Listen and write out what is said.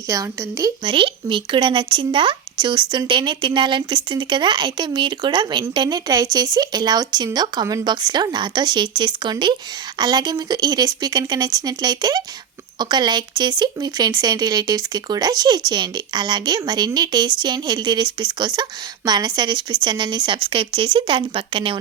ఉంటుంది. మరి మీకు కూడా నచ్చిందా? చూస్తుంటేనే తినాలనిపిస్తుంది కదా. అయితే మీరు కూడా వెంటనే ట్రై చేసి ఎలా వచ్చిందో కామెంట్ బాక్స్లో నాతో షేర్ చేసుకోండి. అలాగే మీకు ఈ రెసిపీ కనుక నచ్చినట్లయితే ఒక లైక్ చేసి మీ ఫ్రెండ్స్ అండ్ రిలేటివ్స్కి కూడా షేర్ చేయండి. అలాగే మరిన్ని tasty and healthy recipes కోసం మానస రెసిపీస్ ఛానల్ని సబ్స్క్రైబ్ చేసి దాని పక్కనే